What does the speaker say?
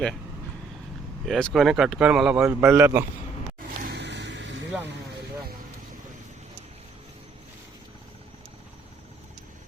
వేసుకొని కట్టుకొని మళ్ళీ బయలుదేరుదాం.